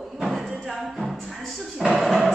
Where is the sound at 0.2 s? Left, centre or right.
Centre.